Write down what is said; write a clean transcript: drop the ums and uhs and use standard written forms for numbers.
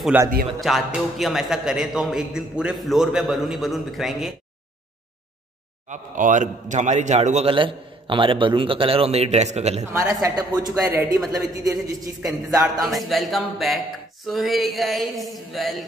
फुला दिए। मतलब चाहते हो कि हम ऐसा करें तो हम एक दिन पूरे फ्लोर पे बलून ही बलून बिखराएंगे। और हमारी झाड़ू का कलर, हमारे बलून का कलर और मेरी ड्रेस का कलर। हमारा सेटअप हो चुका है रेडी, मतलब इतनी देर से जिस चीज का इंतजार था। Welcome back. So hey guys,